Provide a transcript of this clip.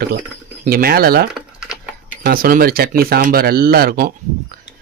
இங்கே மேலெல்லாம் நான் சொன்ன மாதிரி சட்னி, சாம்பார் எல்லாம் இருக்கும்.